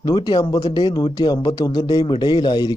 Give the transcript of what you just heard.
150-ന്റെയും 151-ന്റെയും ഇടയിലായിരിക്കും.